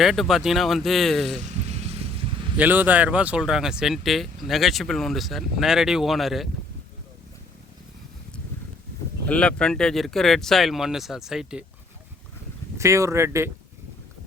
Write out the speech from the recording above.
Rate பார்த்தீங்கன்னா வந்து 70,000 ரூபா சொல்கிறாங்க சென்ட்டு. நெகோஷியபிள் உண்டு சார். நேரடி ஓனரு. நல்ல ஃப்ரண்டேஜ் இருக்குது. ரெட் சாயில் மண் sir. Site pure red.